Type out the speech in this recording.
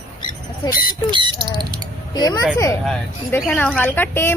আচ্ছা, এটা কি একটু টেম আছে? হ্যাঁ। দেখে নাও, হালকা টেম।